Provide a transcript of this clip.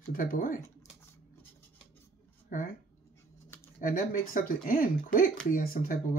Some type of way. Okay. And that makes something end quickly in some type of way.